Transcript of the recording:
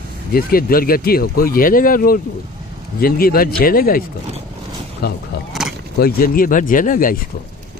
जिसके दुर्गति हो, कोई झेलेगा रोज रोज, जिंदगी भर झेलेगा इसको? खाओ खाओ, कोई जिंदगी भर झेलेगा इसको?